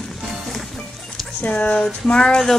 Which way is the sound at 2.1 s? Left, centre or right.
Left.